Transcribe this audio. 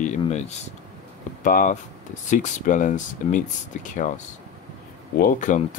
Emerges, a path that seeks balance amidst the chaos. Welcome to